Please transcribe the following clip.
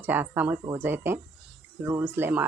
చేస్తాము ఈ పూజ అయితే. రూల్స్లే.